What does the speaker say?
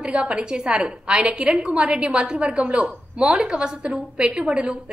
మంత్రిగా పనిచేశారు. ఆయన కిరణ్ కుమార్ రెడ్డి మంత్రివర్గంలో మౌలిక వసతులు, పెట్టుబడులు,